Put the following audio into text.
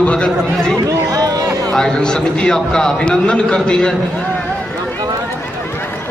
भगत जी, आयोजन समिति आपका अभिनंदन करती है।